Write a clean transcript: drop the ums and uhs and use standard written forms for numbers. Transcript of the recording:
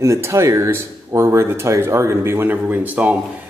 In the tires, or where the tires are going to be whenever we install them,